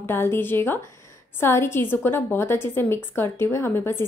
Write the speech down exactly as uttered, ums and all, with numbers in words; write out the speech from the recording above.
डाल दीजिएगा। सारी चीज़ों को ना बहुत अच्छे से मिक्स करते हुए हमें बस।